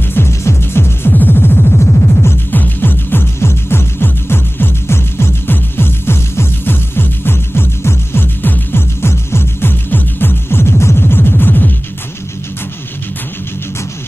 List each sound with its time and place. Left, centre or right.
0.3 s music: left
1.1 s music: left
2.5 s music: left
3.3 s music: left